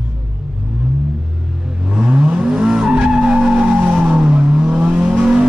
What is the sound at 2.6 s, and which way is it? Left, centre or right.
Vehicle, right.